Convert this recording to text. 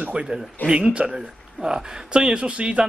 慧的人、明哲的人啊。箴言书11章。